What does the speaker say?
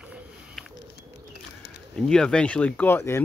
And you eventually got them,